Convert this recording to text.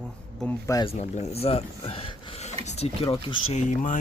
Бомбезна, блин. За стільки років, що я її маю.